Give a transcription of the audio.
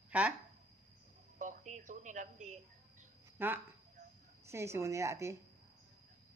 คะ บอก 40 นี่ละมันดี เนาะ 40 นี่ละติ